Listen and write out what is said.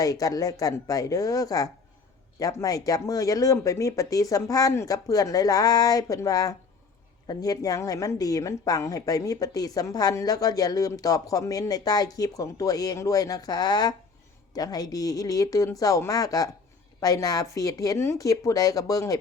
กันและกันไปเด้อค่ะ จับไม้จับมืออย่าลืมไปมีปฏิสัมพันธ์กับเพื่อนหลายๆเพิ่นว่า เพิ่นเฮ็ดหยังให้มันดีมันปังให้ไปมีปฏิสัมพันธ์ แล้วก็อย่าลืมตอบคอมเมนต์ในใต้คลิปของตัวเองด้วยนะคะ จะให้ดีอีหลีตื่นเช้ามากอะไปหน้าฟีดเห็นคลิปผู้ใดก็เบิ่งให้